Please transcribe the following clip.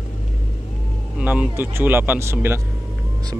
6, 7, 8, 9.